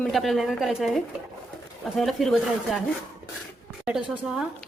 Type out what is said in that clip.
Minute आपल्याला काय करायचं आहे, असं याला फिरवत राहायचं आहे. टोमॅटो सॉस हा.